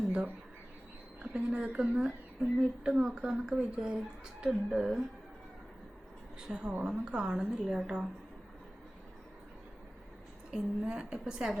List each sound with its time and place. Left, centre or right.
1.2 s speech: centre
1.9 s speech: centre
6.4 s speech: centre
10.5 s speech: centre